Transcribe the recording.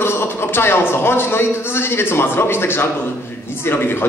Obczaja, o co chodzi, no i w zasadzie nie wie, co ma zrobić, także albo nic nie robi, wychodzi.